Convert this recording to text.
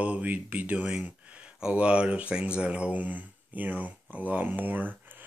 Probably be doing a lot of things at home, you know, a lot more.